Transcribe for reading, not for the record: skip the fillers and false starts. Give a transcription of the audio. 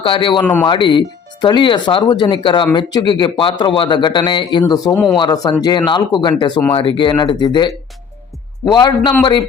ಕಾರ್ಯವನ್ನು ಮಾಡಿ ಸ್ಥಳೀಯ ಸಾರ್ವಜನಿಕರ ಮೆಚ್ಚುಗೆಗೆ ಪಾತ್ರವಾದ ಘಟನೆ ಇಂದು ಸೋಮವಾರ ಸಂಜೆ 4 ಗಂಟೆ ಸುಮಾರಿಗೆ ನಡೆದಿದೆ. Ward number.